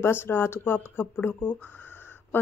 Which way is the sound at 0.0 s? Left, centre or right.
Left.